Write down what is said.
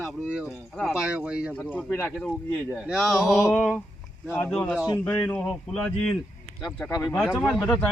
આપણું એ કપાય હોય છે બધું. ચોપી નાખી તો ઉગી જાય. લે આ ઓહો. ઓહો, આ જો લે રાહુલભાઈ આવો. અશ્વિનભાઈ નો, ઓહો, ફુલાજી. ચમ ચકાભાઈ મજામાં? હા, ચમાજ બધા.